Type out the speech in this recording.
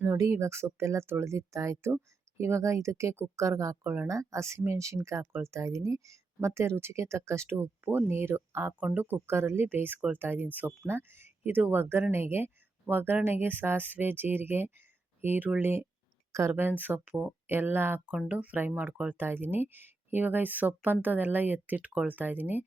ನೋಡಿ, ಇವಾಗ ಸೊಪ್ಪೆಲ್ಲ ತೊಳೆದಿತ್ತಾಯಿತು. ಇವಾಗ ಇದಕ್ಕೆ ಕುಕ್ಕರ್ಗೆ ಹಾಕ್ಕೊಳ್ಳೋಣ. ಹಸಿಮೆಣ್ಸಿನ್ಕಾಯಿ ಹಾಕ್ಕೊಳ್ತಾ ಇದ್ದೀನಿ. ಮತ್ತು ರುಚಿಗೆ ತಕ್ಕಷ್ಟು ಉಪ್ಪು, ನೀರು ಹಾಕ್ಕೊಂಡು ಕುಕ್ಕರಲ್ಲಿ ಬೇಯಿಸ್ಕೊಳ್ತಾ ಇದ್ದೀನಿ ಸೊಪ್ಪನ್ನ. ಇದು ಒಗ್ಗರಣೆಗೆ ಸಾಸಿವೆ, ಜೀರಿಗೆ, ಈರುಳ್ಳಿ, ಕರ್ಬೇವಿನ ಸೊಪ್ಪು ಎಲ್ಲ ಹಾಕ್ಕೊಂಡು ಫ್ರೈ ಮಾಡ್ಕೊಳ್ತಾ ಇದ್ದೀನಿ. ಇವಾಗ ಈ ಸೊಪ್ಪಂಥದ್ದೆಲ್ಲ ಎತ್ತಿಟ್ಕೊಳ್ತಾ ಇದ್ದೀನಿ.